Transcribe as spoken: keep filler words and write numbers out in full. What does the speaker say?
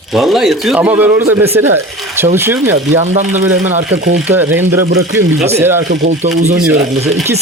Vallahi yatıyor. Ama ben orada mesela çalışıyorum ya, bir yandan da böyle hemen arka koltuğa render'a bırakıyorum bilgisayarı, arka koltuğa uzanıyorum mesela. iki.